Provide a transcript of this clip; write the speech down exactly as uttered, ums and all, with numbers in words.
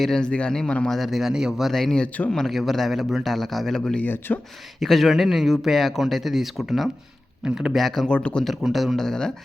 పేరెంట్స్ది కానీ మన మదర్ది కానీ ఎవరిదైనా ఇవ్వచ్చు. మనకి ఎవరిది అవైలబుల్ ఉంటే వాళ్ళకి అవైలబుల్ ఇవ్వచ్చు. ఇక్కడ చూడండి, నేను యూపీఐ అకౌంట్ అయితే తీసుకుంటున్నా, ఎందుకంటే బ్యాంక్ అకౌంట్ కొందరికి ఉంటుంది ఉండదు కదా.